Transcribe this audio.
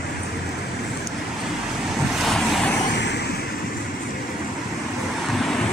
(no speech)